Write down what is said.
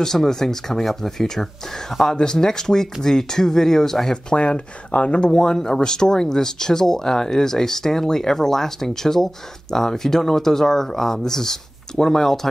Some of the things coming up in the future. This next week, the two videos I have planned. Number one, restoring this chisel. It is a Stanley Everlasting chisel. If you don't know what those are, this is one of my all-time